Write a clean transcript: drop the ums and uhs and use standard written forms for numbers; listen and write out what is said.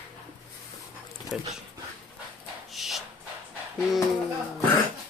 Fetch. Shh.